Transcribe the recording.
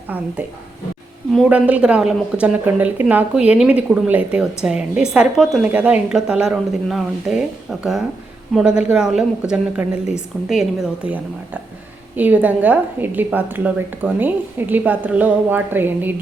అంతే. 300 గ్రాముల మొక్కజొన్న కండలకి నాకు 8 కుడుములు అయితే వచ్చాయండి. సరిపోతుంది కదా, ఇంట్లో తలా 2 తిన్నామంటే ఒక 300 గ్రాముల మొక్కజొన్న కండలు తీసుకుంటే 8 అవుతాయి అన్నమాట. ఈ విధంగా ఇడ్లీ పాత్రలో పెట్టుకొని ఇడ్లీ పాత్రలో వాటర్ వేయండి.